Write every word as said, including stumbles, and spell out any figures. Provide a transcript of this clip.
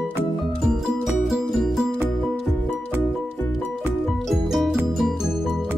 (no speech)